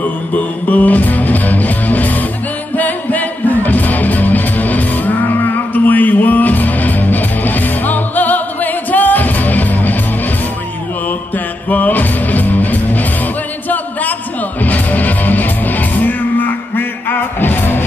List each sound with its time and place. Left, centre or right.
0.0 s music: left
11.1 s music: left
14.6 s music: left